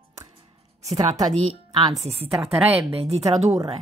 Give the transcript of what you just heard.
Si tratta di, anzi si tratterebbe di tradurre.